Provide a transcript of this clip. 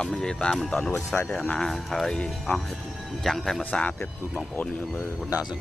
និយាយតាមមិនតរួចស្រេចទេអាណាហើយអស់ចាំងថែមភាសាទៀតជូនបងប្អូនមើលបណ្ដា។